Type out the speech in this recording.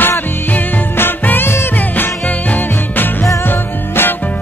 Bobby is my baby, and he loves.